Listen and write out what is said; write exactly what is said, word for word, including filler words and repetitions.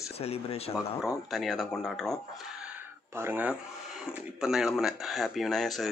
பார்க்க செலிப்ரேஷன் தான். போகிறோம். தனியாக தான் கொண்டாடுறோம். பாருங்கள், இப்போ தான் கிளம்புனேன். ஹாப்பி விநாயகர் சதுர்த்தி.